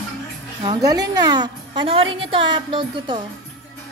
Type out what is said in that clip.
Ang galing ah. Panoorin niyo to, upload ko to.